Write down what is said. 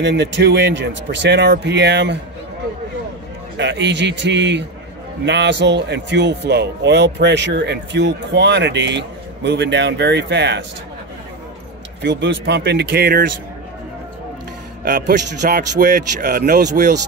And then the two engines, percent RPM, EGT, nozzle, and fuel flow. Oil pressure and fuel quantity moving down very fast. Fuel boost pump indicators, push to talk switch, nose wheel.